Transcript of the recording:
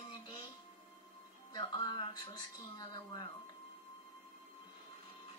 In the day, the aurochs was king of the world.